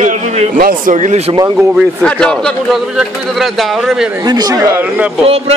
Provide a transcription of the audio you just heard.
Ma so che lì ci manca un pezzo qua. Ah, già, mi c'è qui 30 euro, 25 euro, non è buono. Sopra.